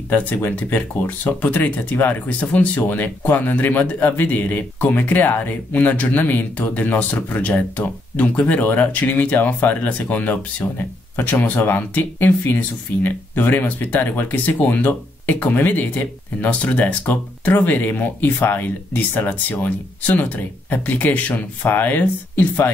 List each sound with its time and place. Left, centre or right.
0.1 s speech: left